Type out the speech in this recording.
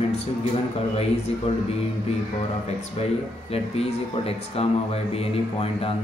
Given curve y is equal to b into e power of x by a. Let p is equal to x comma y be any point on.